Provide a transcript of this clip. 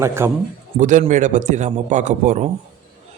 வணக்கம். புதன் மேடை பற்றி நாம் பார்க்க போகிறோம்.